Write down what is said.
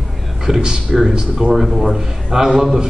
could experience the glory of the Lord. And I love the